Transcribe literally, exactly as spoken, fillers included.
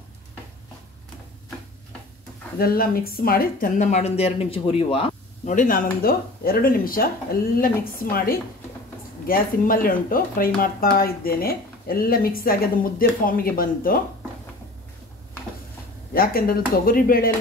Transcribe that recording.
ಇದೆಲ್ಲ ಮಿಕ್ಸ್ ಮಾಡಿ ಚೆಂದ ಮಾಡಿ ಒಂದು ಎರಡು ನಿಮಿಷ ಹುರಿಯುವ. ನೋಡಿ, ನಾನೊಂದು ಎರಡು ನಿಮಿಷ ಎಲ್ಲ ಮಿಕ್ಸ್ ಮಾಡಿ ಗ್ಯಾಸ್ ಸಿಮ್ಮಲ್ಲೇ ಉಂಟು, ಫ್ರೈ ಮಾಡ್ತಾ ಇದ್ದೇನೆ. ಎಲ್ಲ ಮಿಕ್ಸ್ ಆಗಿ ಅದು ಮುದ್ದೆ ಫಾರ್ಮಿಗೆ ಬಂತು. ಯಾಕೆಂದರೆ ಅದು ತೊಗರಿಬೇಳೆ.